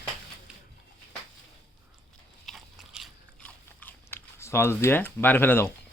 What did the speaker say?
Sauce দিয়ে বাইরে ফেলে দাও।